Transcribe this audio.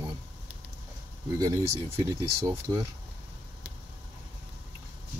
We're gonna use Infinity software.